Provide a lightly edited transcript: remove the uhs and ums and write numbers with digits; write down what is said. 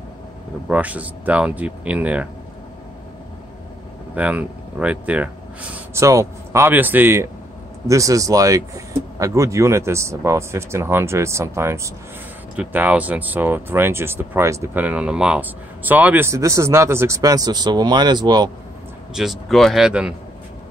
The brush is down deep in there. Then right there. So obviously this is like a good unit is about 1500, sometimes 2000, so it ranges the price depending on the miles. So obviously this is not as expensive, so we might as well just go ahead and